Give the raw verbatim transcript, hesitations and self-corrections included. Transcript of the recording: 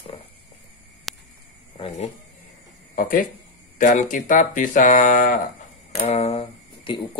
Nah, ini. Oke, dan kita bisa eh, diukur.